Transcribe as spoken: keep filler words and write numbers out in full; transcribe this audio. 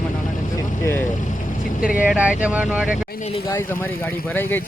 સિત્તેર. સિત્તેર ગેટ આવે છે અમારા નાના. ફાઇનલી ગાઈસ, અમારી ગાડી ભરાઈ ગઈ છે.